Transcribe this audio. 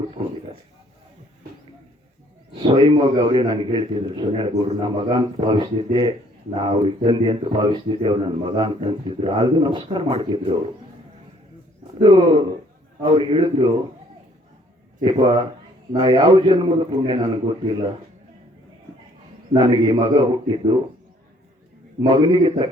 ಕುತ್ಕೊಂಡಿದ್ದಾರೆ. ಸ್ವಯಂವಾಗಿ ಅವರೇ ನನಗೆ ಹೇಳ್ತಿದ್ರು, ಸೊನ್ಯಾಳಗೌಡರು ನಾ ಮಗ ಅಂತ ಭಾವಿಸ್ತಿದ್ದೆ, ನಾ ಅವ್ರಿಗೆ ತಂದೆ ಅಂತ ಭಾವಿಸ್ತಿದ್ದೆ, ಅವ್ರು ನನ್ನ ಮಗ ಅಂತ ಅಂತಿದ್ರು. ಆದ್ರೂ ನಮಸ್ಕಾರ ಮಾಡ್ತಿದ್ರು ಅವರು. ಅದು ಅವ್ರು ಹೇಳಿದ್ರು, ಯಪ್ಪ, ನಾ ಯಾವ ಜನ್ಮದ ಪುಣ್ಯ ನನಗೆ ಗೊತ್ತಿಲ್ಲ, ನನಗೆ ಮಗ ಹುಟ್ಟಿದ್ದು, ಮಗನಿಗೆ ತಕ್ಕ.